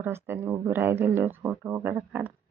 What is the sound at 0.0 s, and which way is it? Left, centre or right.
Speech, right.